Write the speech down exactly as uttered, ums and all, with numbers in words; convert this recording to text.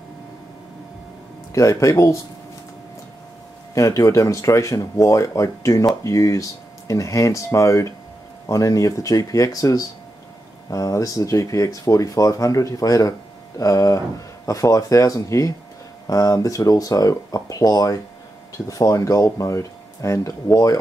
G'day peoples, I'm going to do a demonstration of why I do not use enhanced mode on any of the G P Xs. Uh, this is a G P X forty-five hundred. If I had a, uh, a five thousand here, um, this would also apply to the fine gold mode. And why